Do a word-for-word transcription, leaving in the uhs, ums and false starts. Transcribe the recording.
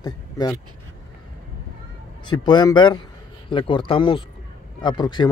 Vean. Si pueden ver, le cortamos aproximadamente.